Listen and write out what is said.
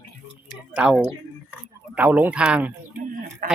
เต่า เต่าหลงทาง